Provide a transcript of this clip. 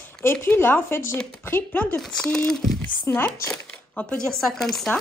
Et puis là, en fait, j'ai pris plein de petits snacks. On peut dire ça comme ça.